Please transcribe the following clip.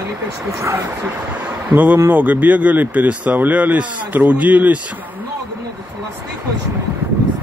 5 штучек найти. Ну, вы много бегали, переставлялись, Да, трудились. Много-много холостых, очень много.